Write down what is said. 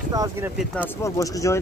Ozgina пятно si bor, boshqa joyida.